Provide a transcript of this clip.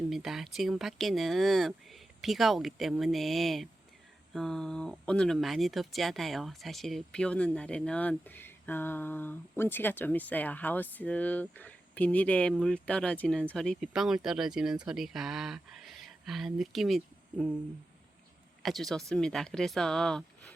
지금 밖에는 비가 오기 때문에 오늘은 많이 덥지 않아요. 사실 비 오는 날에는 운치가 좀 있어요. 하우스 비닐에 물 떨어지는 소리, 빗방울 떨어지는 소리가 느낌이 아주 좋습니다. 그래서